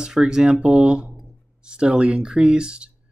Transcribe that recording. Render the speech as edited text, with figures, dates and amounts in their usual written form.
For example, steadily increased.